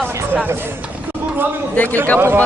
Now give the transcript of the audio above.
Декілька.